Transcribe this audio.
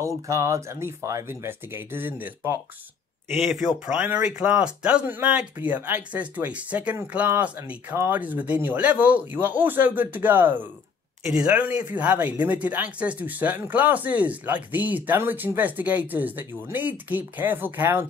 Gold cards and the 5 investigators in this box. If your primary class doesn't match, but you have access to a second class and the card is within your level, you are also good to go. It is only if you have a limited access to certain classes, like these Dunwich Investigators, that you will need to keep careful count.